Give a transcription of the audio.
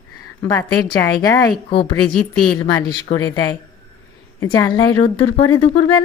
বাতের জায়গায় কবরেজি তেল মালিশ করে দেয়। জানলায় রোদ্দুর পরে দুপুরবেলা।